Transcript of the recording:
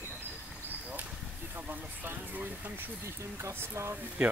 Waren das deine neuen Handschuhe, die hier im Gasladen? Ja.